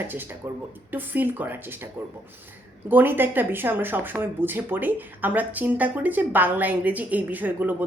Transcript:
চেষ্টা করব, একটু ফিল করার চেষ্টা করব। গণিত একটা বিষয় আমরা সবসময় বুঝে পড়ি, আমরা চিন্তা করি যে বাংলা, ইংরেজি এই বিষয়গুলো।